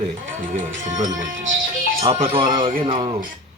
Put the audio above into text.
ನಮಗೆ ಕಂಪ್ಲೇಂಟ್ ಬಂತು. ಆ ಪ್ರಕಾರವಾಗಿ ನಾವು.